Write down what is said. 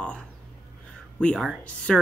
We are